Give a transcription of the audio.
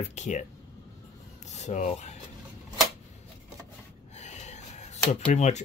Kit. So pretty much